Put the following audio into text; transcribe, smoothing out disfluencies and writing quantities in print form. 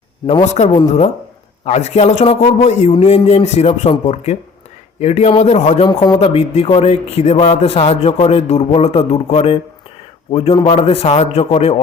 নমস্কার বন্ধুরা, আজকে আলোচনা করব ইউনিএনজাইম সিরাপ সম্পর্কে। এটি আমাদের হজম ক্ষমতা বৃদ্ধি করে, খিদে বাড়াতে সাহায্য করে, দুর্বলতা দূর করে, ওজন বাড়াতে সাহায্য করে।